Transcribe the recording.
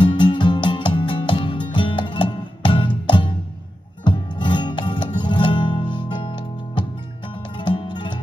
(no speech)